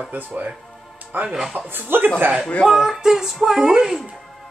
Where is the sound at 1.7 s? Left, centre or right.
Right.